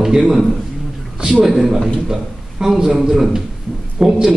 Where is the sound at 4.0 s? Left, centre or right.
Centre.